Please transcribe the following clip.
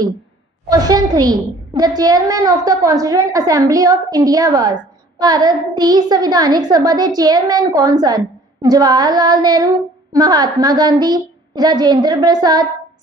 Question 3. The chairman of the Constituent Assembly of India was? Bharat دی سنودھانک سبھا دے chairman کون سن؟ جواہر لال نہرو، مہاتما گاندھی، راجندر پرساد۔